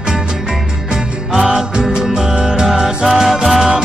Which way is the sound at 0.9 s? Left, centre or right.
Centre.